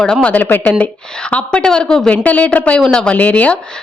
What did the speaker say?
మొదలుపెట్టింది. అప్పటి వరకు వెంటిలేటర్ పై ఉన్న వలేరియా